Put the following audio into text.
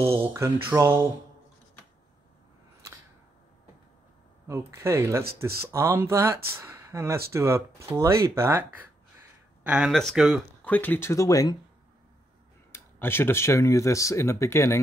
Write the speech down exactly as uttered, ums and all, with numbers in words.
Control. Okay, let's disarm that and let's do a playback and let's go quickly to the wing. I should have shown you this in the beginning.